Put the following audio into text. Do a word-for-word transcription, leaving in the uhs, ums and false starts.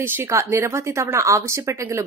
ദേശിക നിരവധി തവണ ആവശ്യപ്പെട്ടെങ്കിലും.